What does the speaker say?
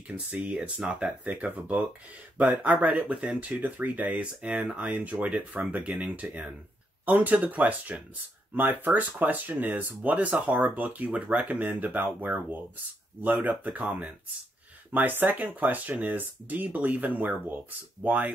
You can see it's not that thick of a book, but I read it within 2 to 3 days and I enjoyed it from beginning to end. On to the questions. My first question is, what is a horror book you would recommend about werewolves? Load up the comments. My second question is, do you believe in werewolves? Why